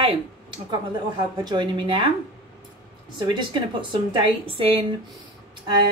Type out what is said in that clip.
I've got my little helper joining me now. So we're just going to put some dates in.